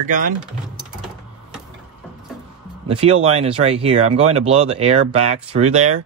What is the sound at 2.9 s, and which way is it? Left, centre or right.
Speech, centre.